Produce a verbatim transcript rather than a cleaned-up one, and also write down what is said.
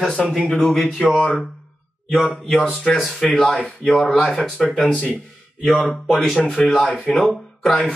Has something to do with your your your stress-free life, your life expectancy, your pollution-free life, you know, crime.